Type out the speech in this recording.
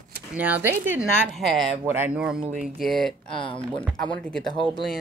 Now, they did not have what I normally get when I wanted to get the whole blend.